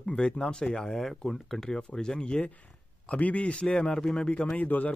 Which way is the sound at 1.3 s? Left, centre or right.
Centre.